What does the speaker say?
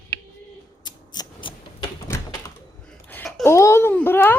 Oğlum bırak.